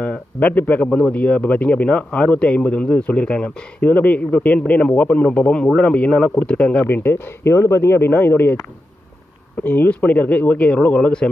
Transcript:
Battery backup வந்து பார்த்தீங்க அப்படின்னா 650 வந்து சொல்லியிருக்காங்க. இது வந்து அப்படியே இப்போ டேர்ன் பண்ணி நம்ம ஓப்பன் பண்ண பார்ப்போம், உள்ளே நம்ம என்னென்ன கொடுத்துருக்காங்க அப்படின்ட்டு. இது வந்து பார்த்தீங்க அப்படின்னா இதோடைய யூஸ் பண்ணிட்டு இருக்குது. ஓகே, ஓரளவுக்கு.